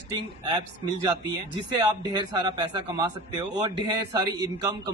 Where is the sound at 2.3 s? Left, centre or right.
Centre.